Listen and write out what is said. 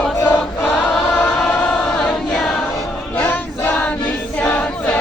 Кохання, як за місяцем.